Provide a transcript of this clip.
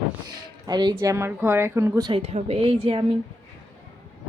আর এই যে আমার ঘর এখন গুছাইতে হবে। এই যে আমি।